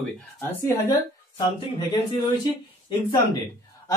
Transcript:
80,000 something vacancy রয়েছে। Exam date.